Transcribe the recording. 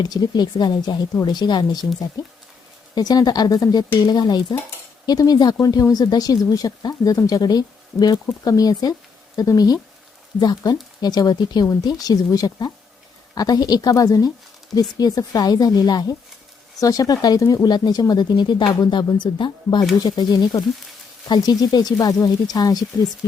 Chilli flakes घालायचे आहे थोडेसे गार्निशिंगसाठी. त्याच्यानंतर अर्धा चमचा तेल घालायचं. हे तुम्ही झाकून ठेवूनसुद्धा शिजवू शकता. जर तुमच्याकडे वेळ खूप कमी असेल तर तुम्ही हे झाकण याच्यावरती ठेवून ते शिजवू शकता. आता हे एका बाजूने क्रिस्पी असं फ्राय झालेलं आहे. सो अशा प्रकारे तुम्ही उलटण्याच्या मदतीने ते दाबून दाबूनसुद्धा भाजू शकता, जेणेकरून खालची जी त्याची बाजू आहे ती छान अशी क्रिस्पी.